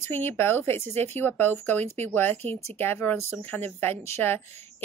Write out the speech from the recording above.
Between you both, it's as if you are both going to be working together on some kind of venture.